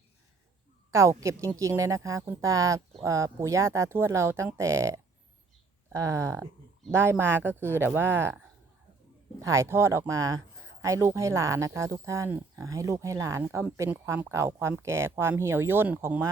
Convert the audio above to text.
เก่าเก็บจริง ๆ เลยนะคะ คุณตาปู่ย่าตาทวดเราตั้งแต่ ได้มาก็คือแบบว่า ถ่ายทอดออกมาให้ลูกให้หลานนะคะ ทุกท่านให้ลูกให้หลานก็เป็นความเก่าความแก่ความเหี่ยวย่นของไม้